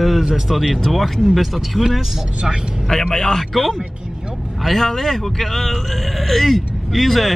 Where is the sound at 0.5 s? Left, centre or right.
Centre.